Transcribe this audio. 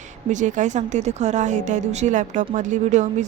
मी जे काही सांगते ते खरं आहे. त्या दिवशी लॅपटॉपमधली व्हिडिओ मी.